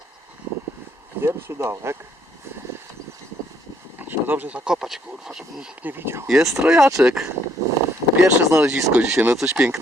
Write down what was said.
Pierwszy dołek. Trzeba dobrze zakopać, kurwa, żeby nikt nie widział. Jest trojaczek. Pierwsze znalezisko dzisiaj, no coś pięknego.